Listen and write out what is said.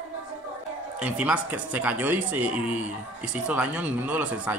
Encima es que se cayó y se hizo daño en uno de los ensayos.